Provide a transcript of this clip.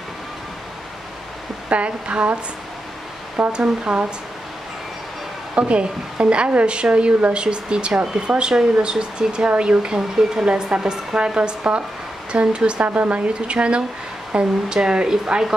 Back part, bottom part. Okay, and I will show you the shoes detail. Before show you the shoes detail, you can hit the subscribe button to sub my YouTube channel. And if I got